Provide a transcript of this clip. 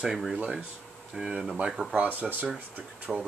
Same relays and a microprocessor to control.